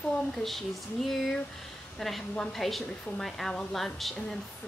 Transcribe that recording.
Form because she's new. Then I have one patient before my hour lunch, and then